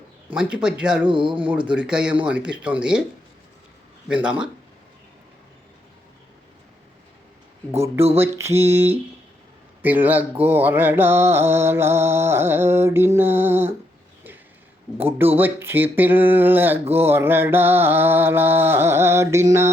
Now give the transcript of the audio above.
మంచి పద్యాలు మూడు దొరికాయేమో అనిపిస్తోంది, విందామా? గుడ్డు వచ్చి పిల్ల గోరడాలాడిన, గుడ్డు వచ్చి పిల్ల గోరడాలాడిన.